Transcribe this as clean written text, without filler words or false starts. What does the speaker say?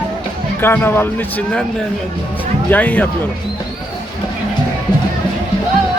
Karnavalın içinden yayın yapıyorum.